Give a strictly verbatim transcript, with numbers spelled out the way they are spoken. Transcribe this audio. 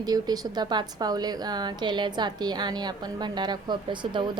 ड्युटीसुद्धा पाच पावले केल्या जाते आणि आपण भंडारा खोबरेसुद्धा.